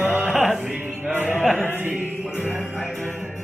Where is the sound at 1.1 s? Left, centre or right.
Right.